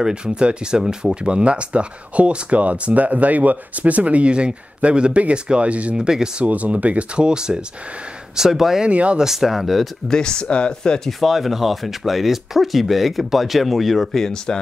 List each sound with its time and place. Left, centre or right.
0.1 s speech: right
5.9 s speech: centre
6.4 s speech: right
7.2 s speech: right
8.4 s speech: centre
8.8 s speech: right
9.2 s speech: centre
10.0 s speech: centre
10.7 s speech: centre
11.1 s speech: centre